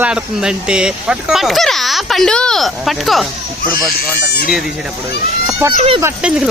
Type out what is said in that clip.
ఆడుతుందంటే పట్టుకోరా పండు, పట్టుకో. ఇప్పుడు పట్టుకుంటా వీడియో తీసేటప్పుడు. పొట్ట మీద బట్ట ఎందుకు?